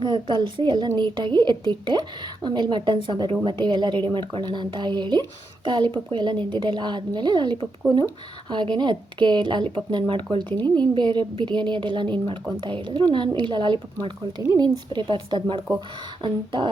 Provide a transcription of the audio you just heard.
ಕಲಸಿ ಎಲ್ಲ ನೀಟಾಗಿ ಎತ್ತಿಟ್ಟೆ. ಆಮೇಲೆ ಮಟನ್ ಸಾಂಬಾರು ಮತ್ತು ಇವೆಲ್ಲ ರೆಡಿ ಮಾಡ್ಕೊಳ್ಳೋಣ ಅಂತ ಹೇಳಿ ಲಾಲಿಪಾಪ್ಗೂ ಎಲ್ಲ ನೆಂದಿದ್ದೆಲ್ಲ ಆದಮೇಲೆ ಲಾಲಿಪಾಪ್ಗೂ ಹಾಗೆಯೇ ಅದಕ್ಕೆ ಲಾಲಿಪಾಪ್ ನಾನು ಮಾಡ್ಕೊಳ್ತೀನಿ, ನೀನು ಬೇರೆ ಬಿರಿಯಾನಿ ಅದೆಲ್ಲ ನೀನು ಮಾಡ್ಕೊ ಅಂತ ಹೇಳಿದ್ರು. ನಾನು ಇಲ್ಲ, ಲಾಲಿಪಾಪ್ ಮಾಡ್ಕೊಳ್ತೀನಿ, ನೀನು ಸ್ಪ್ರೇ ಅದು ಮಾಡ್ಕೊ ಅಂತ.